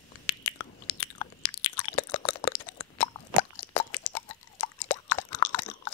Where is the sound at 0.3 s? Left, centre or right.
Left.